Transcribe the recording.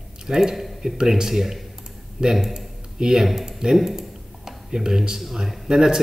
Right? It prints here. Then EM, then it prints I. Then that's it.